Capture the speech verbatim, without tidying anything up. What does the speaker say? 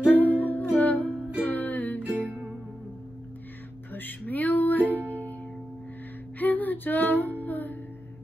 Love you. Push me away in the dark.